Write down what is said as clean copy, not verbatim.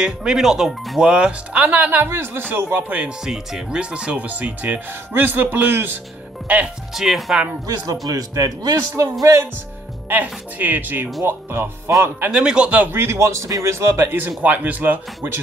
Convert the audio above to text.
Maybe not the worst. And now Rizla Silver, I'll put it in C tier. Rizla Silver C tier. Rizla Blues F tier, fam. Rizla Blues dead. Rizla Reds F tier, G. What the fuck? And then we got the really wants to be Rizla, but isn't quite Rizla, which is